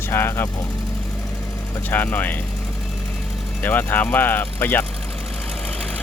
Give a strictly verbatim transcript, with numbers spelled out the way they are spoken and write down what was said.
ช้าครับผม ก็ช้าหน่อย แต่ว่าถามว่าประหยัด